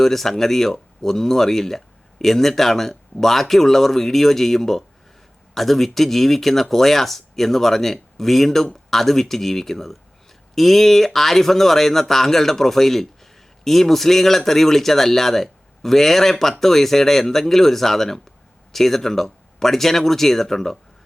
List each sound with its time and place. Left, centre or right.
0.0 s speech: centre